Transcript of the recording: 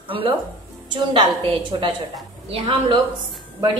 हम लोग चून डालते हैं छोटा छोटा। यहाँ हम लोग बड़ी।